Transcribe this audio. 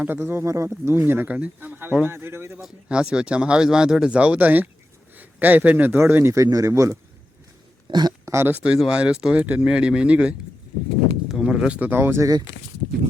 આટા તો જો મારા દુનિયાના કારણે. હાસી વચ્ચે આમાં આવે જ વાં થોડે જાવું તા હે કાંઈ ફેરનો દોડવે નહીં ફેરનો રે બોલો. આ રસ્તો જો, આ રસ્તો હેઠ મેળીમાં નીકળે તો અમારો રસ્તો તો આવો છે કંઈ.